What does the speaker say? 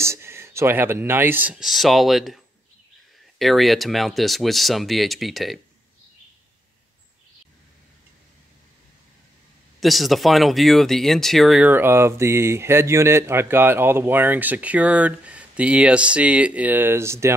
So I have a nice solid area to mount this with some VHB tape. This is the final view of the interior of the head unit. I've got all the wiring secured. The ESC is down.